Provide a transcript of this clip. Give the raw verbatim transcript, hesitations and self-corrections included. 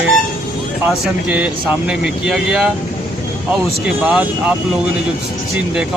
आसन के सामने में किया गया। और उसके बाद आप लोगों ने जो सीन देखा।